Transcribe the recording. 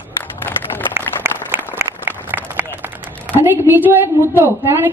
અને એક બીજો એક મુદ્દો, કારણ